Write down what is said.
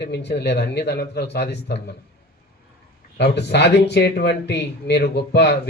మించింది లేదు, అన్ని దానంతరం సాధిస్తాం మనం. కాబట్టి సాధించేటువంటి మీరు గొప్ప.